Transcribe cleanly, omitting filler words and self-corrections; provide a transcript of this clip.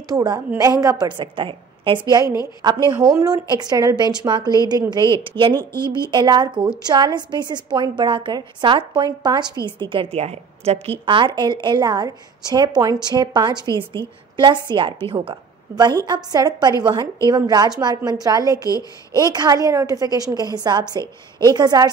थोड़ा महंगा पड़ सकता है। SBI ने अपने home loan external benchmark lending rate यानी EBLR को 40 बेसिस पॉइंट बढ़ाकर 7.5% कर दिया है, जबकि RLLR 6.65% plus CRP होगा। वहीं अब सड़क परिवहन एवं राजमार्ग मंत्रालय के एक हालिया नोटिफिकेशन के हिसाब से 1000।